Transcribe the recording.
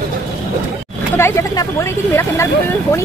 तो गाइस, जैसा कि मैं आपको बोल रही थी कि मेरा सेमिनार बिल्कुल हो नहीं।